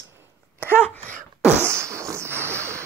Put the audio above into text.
Ha!